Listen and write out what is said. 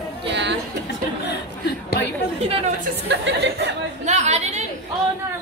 Yeah. Oh, you don't know what to say. No, I didn't. Oh, no.